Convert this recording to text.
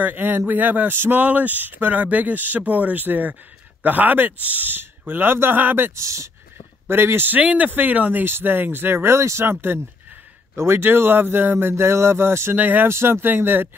And we have our smallest but our biggest supporters there, the hobbits. We love the hobbits. But have you seen the feet on these things? They're really something. But we do love them, and they love us, and they have something that